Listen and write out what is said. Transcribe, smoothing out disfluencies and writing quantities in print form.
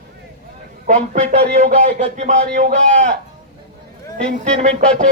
Computer युग आहे, गतिमान युग आहे. 3-3 मिनिटाचे.